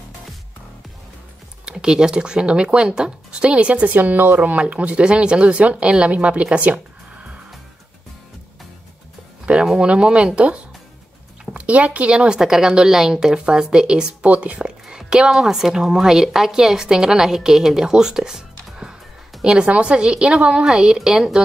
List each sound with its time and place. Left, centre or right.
1.7 s speech: centre
3.9 s speech: right
4.4 s speech: right
9.8 s speech: right
12.4 s speech: centre; by 14.6 s right
14.6 s a sound: centre
15.3 s speech: centre